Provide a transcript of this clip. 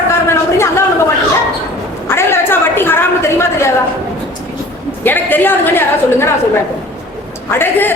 நம்புறீங்க, அல்லாஹ் நம்ப மாட்டீங்க. அடகுல வச்சா வட்டி ஹராம்னு தெரியுமா தெரியாதா? எனக்கு தெரியாதுங்கன்னு யாராவது சொல்லுங்க, நான் சொல்றேன். அடகு.